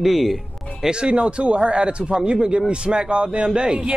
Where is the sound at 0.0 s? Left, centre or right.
Centre.